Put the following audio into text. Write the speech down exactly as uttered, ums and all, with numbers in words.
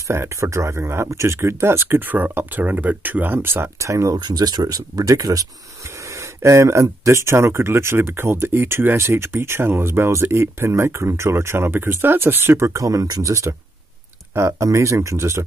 F E T for driving that, which is good. That's good for up to around about two amps, that tiny little transistor. It's ridiculous. Um, and this channel could literally be called the A two S H B channel as well as the eight pin microcontroller channel, because that's a super common transistor. Uh, amazing transistor.